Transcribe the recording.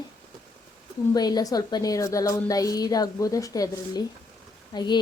ತುಂಬ ಇಲ್ಲ, ಸ್ವಲ್ಪನೇ ಇರೋದಲ್ಲ, ಒಂದು 5 ಆಗ್ಬೋದಷ್ಟೇ ಅದರಲ್ಲಿ. ಹಾಗೆ.